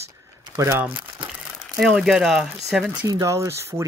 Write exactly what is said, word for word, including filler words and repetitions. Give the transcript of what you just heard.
But um, I only got uh, seventeen dollars forty.